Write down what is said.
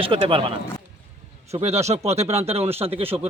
করতে পারবে না। সুপ্রিয় দর্শক, পথে প্রান্তের অনুষ্ঠান থেকে।